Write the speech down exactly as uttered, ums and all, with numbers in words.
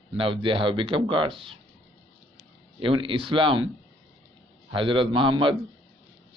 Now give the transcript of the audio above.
Now they have become gods. Even Islam, Hazrat Muhammad.